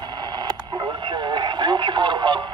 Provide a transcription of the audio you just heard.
Okay, thank you for.